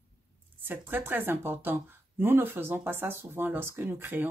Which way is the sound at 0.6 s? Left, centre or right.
Right.